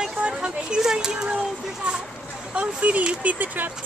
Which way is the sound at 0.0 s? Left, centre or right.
Centre.